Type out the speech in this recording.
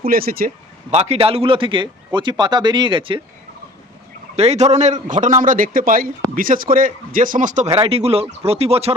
ফুল এসেছে, বাকি ডালগুলো থেকে কচি পাতা বেরিয়ে গেছে। তো এই ধরনের ঘটনা আমরা দেখতে পাই, বিশেষ করে যে সমস্ত ভ্যারাইটিগুলো প্রতি বছর।